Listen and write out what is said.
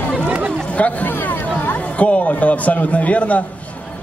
Как? Колокол, абсолютно верно.